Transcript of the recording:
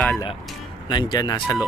Gala, nandyan nasa loob.